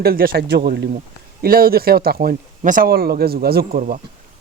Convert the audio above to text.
Quintal দিয়া সাহায্য করিলিমু। ইলা যদি কেউ থাকইন, মেসাবর লগে যোগাযোগ করবা।